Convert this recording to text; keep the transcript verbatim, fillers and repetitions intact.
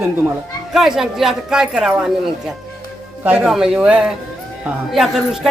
तुम्हाला? काय सांगते आता, काय करावं आम्ही म्हणत्या. काय करावं म्हणजे वय हां हां. याचा नुसतं.